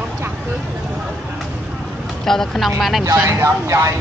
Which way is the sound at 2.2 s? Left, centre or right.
Centre.